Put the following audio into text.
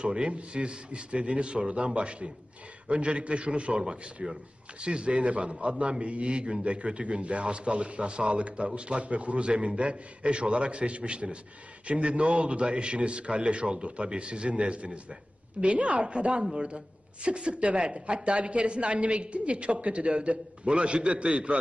Sorayım, siz istediğiniz sorudan başlayın. Öncelikle şunu sormak istiyorum. Siz Zeynep Hanım, Adnan Bey'i iyi günde, kötü günde, hastalıkta, sağlıkta, ıslak ve kuru zeminde eş olarak seçmiştiniz. Şimdi ne oldu da eşiniz kalleş oldu tabii sizin nezdinizde? Beni arkadan vurdu. Sık sık döverdi. Hatta bir keresinde anneme gittim diye çok kötü dövdü. Buna şiddetle itiraz.